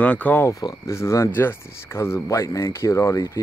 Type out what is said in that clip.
Uncalled for. This is injustice because the white man killed all these people.